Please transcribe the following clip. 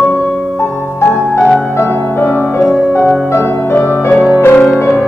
(no speech)